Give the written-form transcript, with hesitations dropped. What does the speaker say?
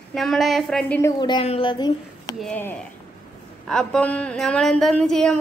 നമ്മളെ ഫ്രണ്ടിന്റെ കൂടെയാണുള്ളത്. അപ്പം നമ്മളെന്താന്ന് ചെയ്യാൻ